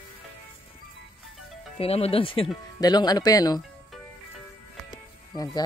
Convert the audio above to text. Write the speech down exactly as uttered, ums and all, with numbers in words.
Tingnan mo doon. Dalawang ano pa yan, oh. Yan.